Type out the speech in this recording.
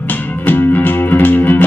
(no speech)